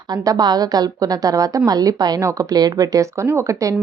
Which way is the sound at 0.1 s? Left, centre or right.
Right.